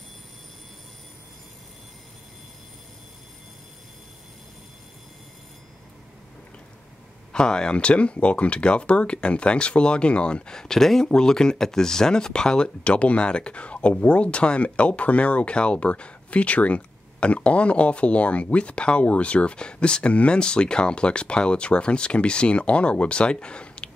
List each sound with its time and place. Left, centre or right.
7.3 s speech: left
12.6 s speech: left